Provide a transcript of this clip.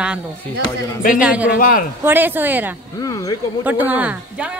Sí, estaba llorando. Vení a probar. Por eso era. Rico, mucho bueno. Por tu mamá.